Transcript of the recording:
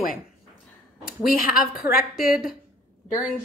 Anyway, we have corrected during